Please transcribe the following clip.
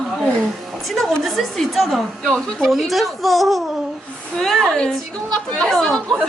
어. 지나고 언제 쓸 수 있잖아. 야, 솔직히 언제 써? 왜? 아니, 지금 같은 날 쓰는 거지.